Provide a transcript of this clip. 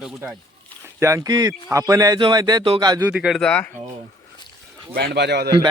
कुठं आहे? अंकित, आपण यायचो माहितीये तो काजू तिकडचा. हो, बँड बाजा वाजवायला.